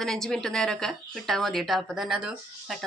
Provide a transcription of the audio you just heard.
15 minute നേരമൊക്കെ ഇട്ടാൽ മതി കേട്ടോ. അപ്പോൾ തന്നെ അത് പെട്ടെന്ന്.